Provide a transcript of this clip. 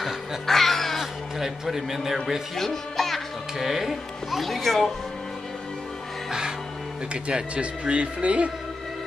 Can I put him in there with you? Yeah. Okay, here we go. Look at that, just briefly.